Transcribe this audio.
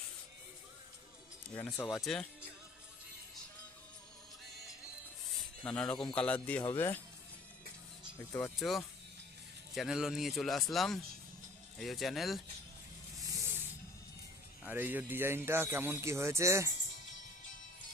এখানে সব আছে, নানা রকম কালার দিয়ে হবে, দেখতে পাচ্ছ। চ্যানেলও নিয়ে চলে আসলাম, এই যে চ্যানেল। আর এই যে ডিজাইনটা কেমন কি হয়েছে।